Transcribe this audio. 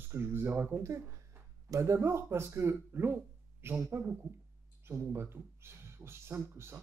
Ce que je vous ai raconté. Bah d'abord parce que l'eau, j'en ai pas beaucoup sur mon bateau, c'est aussi simple que ça.